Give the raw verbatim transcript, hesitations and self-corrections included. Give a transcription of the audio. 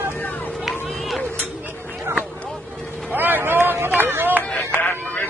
All right, Noah, come on, Noah. At bat for